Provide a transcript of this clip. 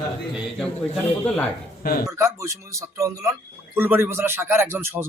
এটা ওইখানে বোধহয় লাগে। সরকার বৈষম্য ছাত্র আন্দোলন ফুলবাড়ী উপজেলা শাখার একজন সহযোগী।